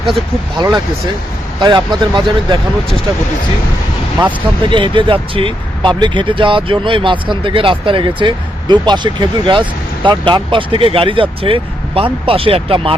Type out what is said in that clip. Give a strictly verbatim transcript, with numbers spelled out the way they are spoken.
কাছে খুব ভালো লাগতেছে, তাই আপনাদের মাঝে আমি দেখানোর চেষ্টা করতেছি। মাঝখান থেকে হেঁটে যাচ্ছি, পাবলিক হেঁটে যাওয়ার জন্য এই মাঝখান থেকে রাস্তা রেখেছে। দুপাশে খেজুর গাছ, তার ডান পাশ থেকে গাড়ি যাচ্ছে, বাম পাশে একটা।